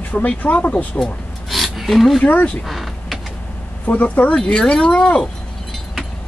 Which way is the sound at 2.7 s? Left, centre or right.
Centre.